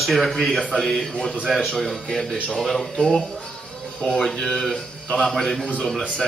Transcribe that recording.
Évek vége felé volt az első olyan kérdés a haveroktól, hogy talán majd egy múzeum lesz.